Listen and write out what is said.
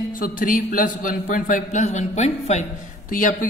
So 3 plus 1.5 plus 1.5, तो ये आपको।